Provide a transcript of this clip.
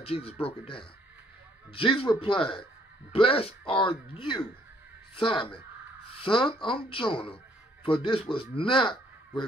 Jesus broke it down. Jesus replied, "Blessed are you, Simon, son of Jonah, for this was not